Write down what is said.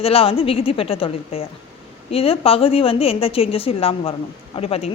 இதெல்லாம் வந்து விகுதி பெற்ற தொழிற்பெயர். இது பகுதி வந்து எந்த சேஞ்சஸும் இல்லாமல் வரணும். அப்படி பார்த்திங்கன்னா.